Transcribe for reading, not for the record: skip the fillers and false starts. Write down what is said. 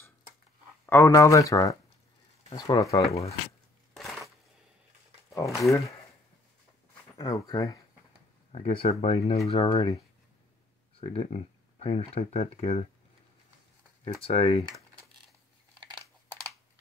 Oh, no, that's right. That's what I thought it was. All good. Okay. I guess everybody knows already. So they didn't painter's tape that together. It's a